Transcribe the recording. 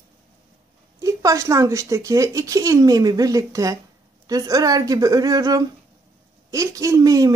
İlk başlangıçtaki iki ilmeğimi birlikte düz örer gibi örüyorum. İlk ilmeğimi